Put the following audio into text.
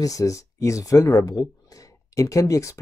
Services is vulnerable and can be exploited.